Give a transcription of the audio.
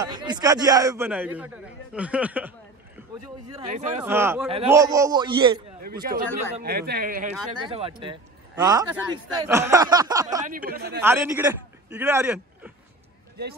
इसका जीआईएफ बनाएंगे. हाँ, वो ये उसका. हेअरस्टाईल कसं वाटतंय? हाँ, आर्यन, इकडे इकडे आर्यन.